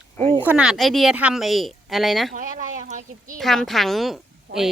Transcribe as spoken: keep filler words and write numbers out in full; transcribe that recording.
อู้ขนาดไอเดียทำไอ้อะไรนะ หอยอะไรอะหอยกิบจี้ ทำถัง